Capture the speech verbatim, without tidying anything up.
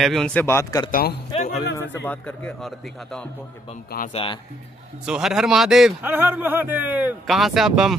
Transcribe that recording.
अभी उनसे बात करता हूँ, तो अभी मैं उनसे बात करके और दिखाता हूँ आपको ये बम कहाँ से आया। सो हर हर महादेव। हर हर महादेव। कहाँ से आप बम?